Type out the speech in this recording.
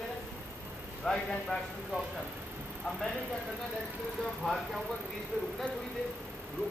Right hand batsman के option. अब मैंने क्या करना है, लेग स्पिनर जब भाग के आऊंगा, क्रीज पे रुकना है थोड़ी देर। रुक।